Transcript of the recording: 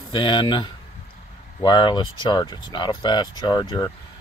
Thin wireless charger. It's not a fast charger.